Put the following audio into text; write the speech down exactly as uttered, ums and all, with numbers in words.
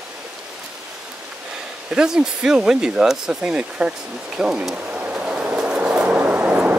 It doesn't feel windy though. That's the thing that cracks, it's killing me.